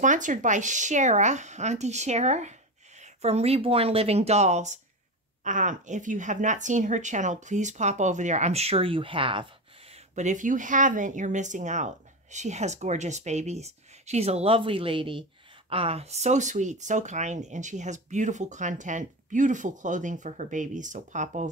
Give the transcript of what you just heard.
Sponsored by Shara, Auntie Shara from Reborn Living Dolls. If you have not seen her channel, please pop over there. I'm sure you have. But if you haven't, you're missing out. She has gorgeous babies. She's a lovely lady. So sweet, so kind, and she has beautiful content, beautiful clothing for her babies. So pop over.